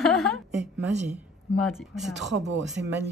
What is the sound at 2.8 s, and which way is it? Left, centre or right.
Speech, right.